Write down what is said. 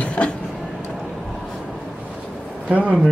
Oh.